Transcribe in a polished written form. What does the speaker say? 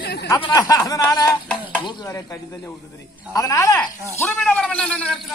அதனால மூக்கு வேற தண்ணி தண்ணியா ஊத்துது. அதனால குறிப்பிட வர.